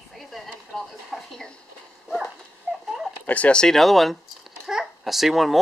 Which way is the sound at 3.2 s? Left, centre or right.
Centre.